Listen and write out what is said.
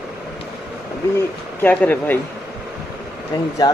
अभी क्या करे भाई, कहीं जा।